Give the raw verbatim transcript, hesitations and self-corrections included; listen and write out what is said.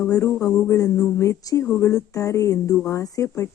ಅವರು ಅವುಗಳನ್ನು ಮೆಚ್ಚಿ ಹೊಗಳುತ್ತಾರೆ ಎಂದು ಆಸೆ ಪಟ್ಟೆ.